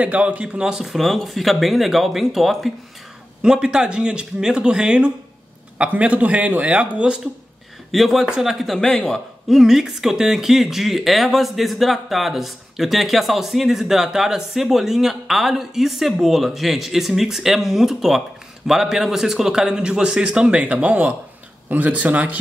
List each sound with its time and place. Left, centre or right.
0.0 s speech: right
0.8 s speech: centre
3.4 s speech: centre
7.9 s a man's voice: centre
8.7 s a man's voice: centre
9.5 s a man's voice: centre; by 22.4 s right